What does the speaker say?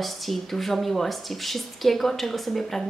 Dużo miłości, wszystkiego, czego sobie pragniecie.